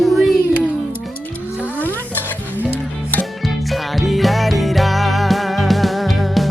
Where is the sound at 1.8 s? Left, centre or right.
Left.